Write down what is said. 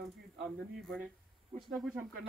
उनकी आमदनी भी बढ़े, कुछ ना कुछ हम करना।